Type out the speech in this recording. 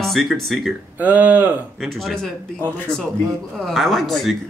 Secret Seeker. Interesting. Why does it look so ugly? I like Secret.